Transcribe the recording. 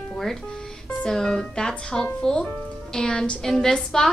Board. So that's helpful. And in this box,